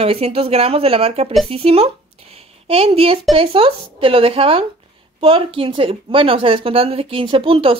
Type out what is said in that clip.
900 gramos de la marca Precisísimo. En 10 pesos te lo dejaban por 15, bueno, o sea, descontando de 15 puntos.